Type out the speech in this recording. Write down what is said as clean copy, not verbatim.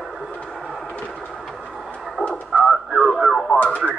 I0056.